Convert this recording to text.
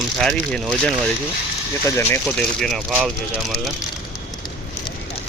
સારી છે અને વજનવાળી છે. 1071 રૂપિયાના ભાવ છે આ માલના.